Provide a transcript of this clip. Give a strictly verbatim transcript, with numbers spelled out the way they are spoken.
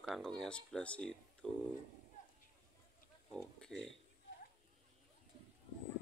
Kangkungnya sebelah situ. Oke.